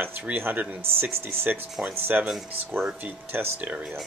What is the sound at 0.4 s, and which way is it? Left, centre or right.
Speech, right.